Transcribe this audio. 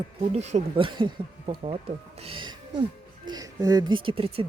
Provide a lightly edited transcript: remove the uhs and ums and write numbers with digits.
Подушок бере багато. Ну, 239.